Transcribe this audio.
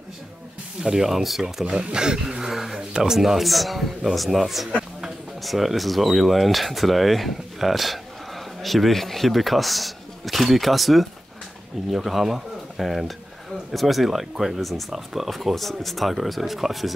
How do your arms feel after that? That was nuts. That was nuts. So this is what we learned today at Hibikasu in Yokohama, and it's mostly like quavers and stuff, but of course it's taiko, so it's quite physical.